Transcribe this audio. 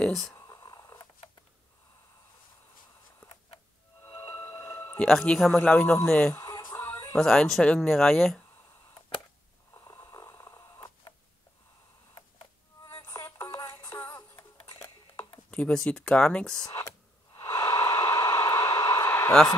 Ist. Ach, hier kann man, glaube ich, noch eine was einstellen, irgendeine Reihe. Hier passiert gar nichts. Ach.